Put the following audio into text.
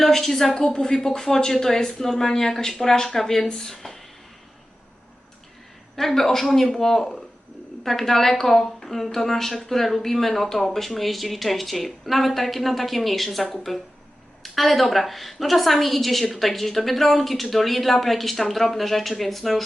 Ilości zakupów i po kwocie to jest normalnie jakaś porażka, więc jakby Auchan nie było tak daleko, to nasze, które lubimy, no to byśmy jeździli częściej, nawet na takie mniejsze zakupy. Ale dobra, no czasami idzie się tutaj gdzieś do Biedronki czy do Lidla po jakieś tam drobne rzeczy, więc no już.